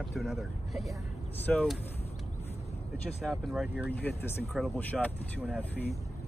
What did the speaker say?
To another. Yeah. So it just happened right here. You hit this incredible shot to 2.5 feet.